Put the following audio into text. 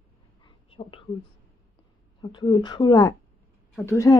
小兔子，小兔子出来，小兔现在。